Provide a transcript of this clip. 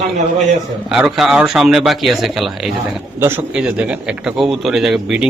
আরো সামনে বাকি আছে খেলা। এই যে দেখেন দর্শক, এই যে দেখেন একটা কবুতর এই জায়গায় ব্রিডিং।